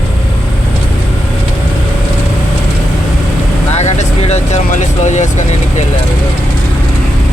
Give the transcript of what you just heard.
నాకంటే స్పీడ్ వచ్చారు, మళ్ళీ స్లో చేసుకొని వెనక్కి వెళ్ళారు.